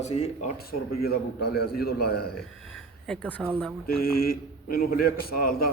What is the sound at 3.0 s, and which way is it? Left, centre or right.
Speech, centre.